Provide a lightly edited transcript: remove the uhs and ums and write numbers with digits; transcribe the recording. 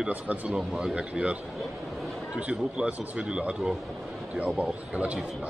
Das Ganze nochmal erklärt durch den Hochleistungsventilator, der aber auch relativ